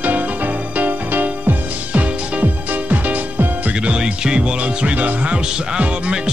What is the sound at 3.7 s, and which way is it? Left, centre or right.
Music, right.